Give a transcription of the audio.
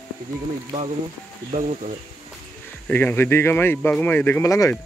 රිදීගම ඉබ්බාගමත් ළඟයි. ඒ කියන්නේ රිදීගමයි ඉබ්බාගමයි දෙකම ළඟයිද?